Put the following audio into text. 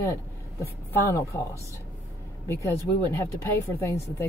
the final cost, because we wouldn't have to pay for things that they